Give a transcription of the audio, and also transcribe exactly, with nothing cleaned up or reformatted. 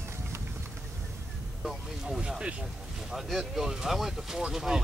I was fishing. I did go, I went to Fort Collins.